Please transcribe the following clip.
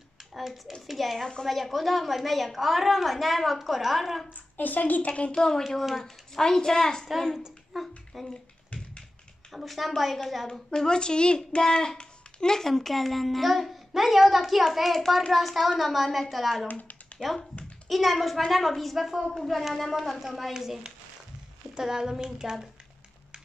Hát figyelj, akkor megyek oda, majd megyek arra, majd nem, akkor arra. És segítek, én tudom, hogy hol van. Annyit csalás, mit? Na, ennyi. Hát most nem baj igazából. Most bocsi, de nekem kell lennem. De menj oda ki a fehér partra, aztán onnan már megtalálom. Jó? Innen most már nem a vízbe fogok ugrani, hanem onnantól már izé. Itt találom inkább.